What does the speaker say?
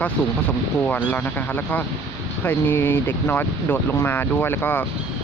ก็สูงพอสมควรแล้วนะคะ แล้วก็เคยมีเด็กน้อยโดดลงมาด้วย แล้วก็